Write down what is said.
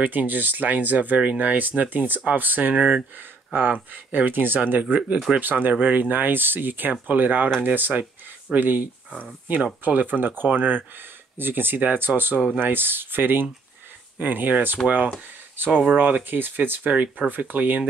Everything just lines up very nice. Nothing's off-centered. Everything's on the grips on there very nice. You can't pull it out unless I really, pull it from the corner. As you can see, that's also nice fitting, and here as well. So overall, the case fits very perfectly in.